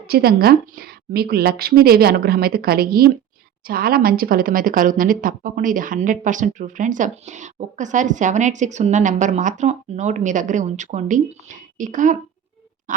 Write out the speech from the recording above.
ఖచ్చితంగా మీకు లక్ష్మీదేవి అనుగ్రహం అయితే కలిగి చాలా మంచి ఫలితం అయితే కలుగుతుందండి. తప్పకుండా ఇది 100% ట్రూ ఫ్రెండ్స్. ఒక్కసారి 786 ఉన్న నెంబర్ మాత్రం నోట్ మీ దగ్గరే ఉంచుకోండి. ఇక.